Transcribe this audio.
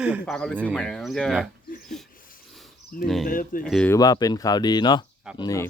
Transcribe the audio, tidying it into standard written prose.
ฟังก็เลยซื้อใหม่นะมันจะ นะ นี่ ถือว่าเป็นข่าวดีเนาะ ครับ นี่